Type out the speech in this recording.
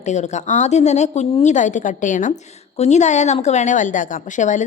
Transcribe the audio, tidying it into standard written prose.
ചെയ്ത് കൊടുക്കാം. ആദ്യം തന്നെ കുഞ്ഞിതായിട്ട് കട്ട് ചെയ്യണം. കുഞ്ഞിതായാൽ നമുക്ക് വേണേൽ വലുതാക്കാം, പക്ഷേ.